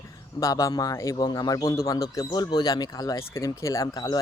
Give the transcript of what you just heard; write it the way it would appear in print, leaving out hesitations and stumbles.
বাবা মা এবং আমার বন্ধু বান্ধবকে বলবো যে আমি কালো আইসক্রিম খেলাম, কালো।